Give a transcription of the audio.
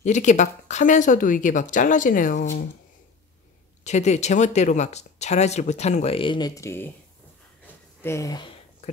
이렇게 막 하면서도 이게 막 잘라지네요. 제멋대로 막 자라질 못하는 거예요, 얘네들이. 네.